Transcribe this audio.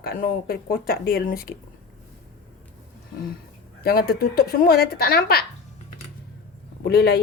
Kak Noh kocak dia ni sikit. Jangan tertutup semua, nanti tak nampak. Boleh lah.